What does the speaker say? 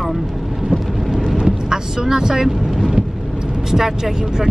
As soon as I start taking